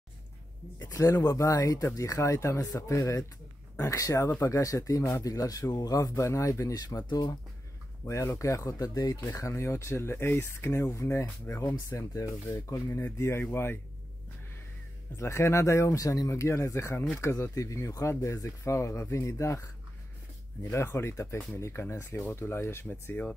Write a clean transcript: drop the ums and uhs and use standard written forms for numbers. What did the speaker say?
אצלנו בבית הבדיחה הייתה מספרת, כשאבא פגש את אמא, בגלל שהוא רב בנאי בנשמתו, הוא היה לוקח אותה דייט לחנויות של אייס קנה ובנה והום סנטר וכל מיני DIY. אז לכן עד היום שאני מגיע לאיזה חנות כזאת, במיוחד באיזה כפר ערבי נידח, אני לא יכול להתאפק מלהיכנס לראות אולי יש מציאות.